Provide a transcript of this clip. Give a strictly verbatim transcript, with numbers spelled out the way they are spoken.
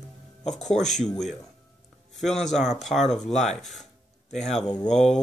Of course you will. Feelings are a part of life. They have a role.